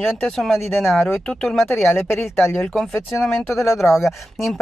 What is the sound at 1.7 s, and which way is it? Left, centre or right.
Speech, left.